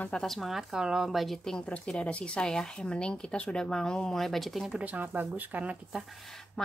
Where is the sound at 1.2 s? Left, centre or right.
Centre.